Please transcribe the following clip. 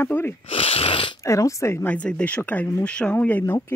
Eram 6, mas aí deixou cair no chão e aí não quis.